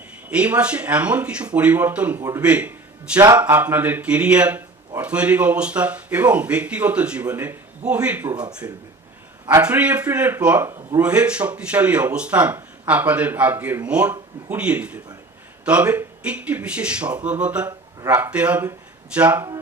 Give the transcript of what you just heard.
এই মাসে এমন কিছু পরিবর্তন ঘটবে যা আপনাদের কেরিয়ার, অর্থনৈতিক অবস্থা এবং ব্যক্তিগত জীবনে গভীর প্রভাব ফেলবে। 18ই এপ্রিলের পর গ্রহের শক্তিশালী অবস্থান আপনাদের ভাগ্যের মোড় ঘুরিয়ে দিতে পারে। তবে একটি বিশেষ সতর্কতা রাখতে হবে যা